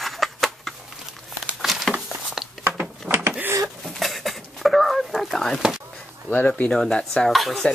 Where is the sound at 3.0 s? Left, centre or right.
Right.